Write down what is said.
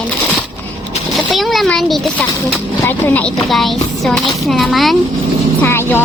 Ito po yung laman dito sa karton na ito, guys. So, next na naman tayo.